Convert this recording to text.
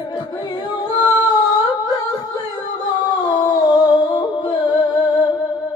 خرابا خرابا.